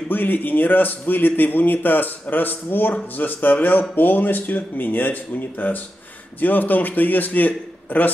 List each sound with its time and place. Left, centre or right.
0.1 s a man's voice: left